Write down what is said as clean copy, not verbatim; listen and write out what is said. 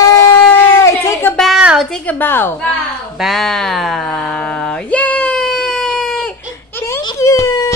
Take a bow. Take a bow. Bow. Bow. Yay! Thank you.